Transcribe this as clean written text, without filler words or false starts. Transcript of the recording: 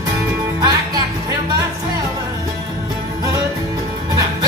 I got 10 by 7, and that.